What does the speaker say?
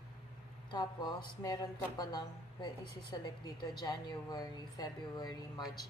Tapos, meron ka palang isi-select dito, January, February, March,